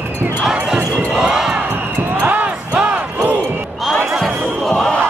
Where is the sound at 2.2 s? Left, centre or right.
Right.